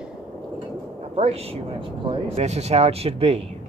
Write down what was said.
My brake shoe in its place. This is how it should be.